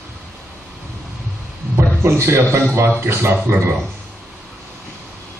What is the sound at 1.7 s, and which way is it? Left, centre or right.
A man's voice, right.